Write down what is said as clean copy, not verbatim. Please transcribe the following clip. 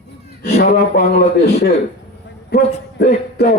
সারা বাংলাদেশের প্রত্যেকটা।